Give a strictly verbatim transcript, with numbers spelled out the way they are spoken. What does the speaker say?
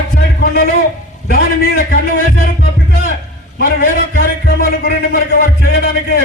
Side కొండలు దాని మీద కన్ను వేశారు తప్పితే మరి వేరే కార్యక్రమాల గురించి మరి వారు చేయడానికి.